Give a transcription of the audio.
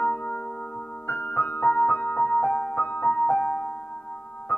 (no speech)